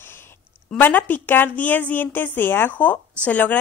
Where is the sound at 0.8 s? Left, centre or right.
Left.